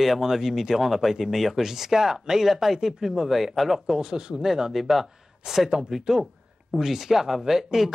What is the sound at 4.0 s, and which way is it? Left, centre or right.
Speech, right.